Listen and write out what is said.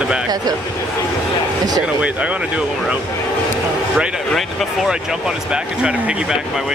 The back. Let's go. I'm gonna wait. I want to do it when we're out. Right before I jump on his back and try to piggyback my way.